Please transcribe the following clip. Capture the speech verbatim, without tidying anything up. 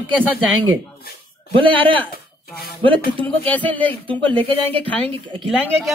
के साथ जाएंगे। बोले अरे, बोले तो तुमको कैसे ले, तुमको लेके जाएंगे, खाएंगे खिलाएंगे क्या?